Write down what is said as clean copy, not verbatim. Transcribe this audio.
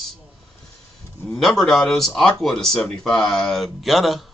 Numbered autos, Aqua to 75, Gunna.